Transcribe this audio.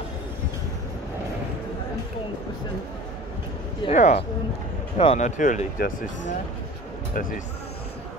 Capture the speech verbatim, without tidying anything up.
Impfung ein bisschen hier Ja. Ja, natürlich, das ist, Ne? das ist.